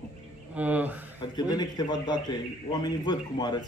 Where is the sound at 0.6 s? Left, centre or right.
Centre.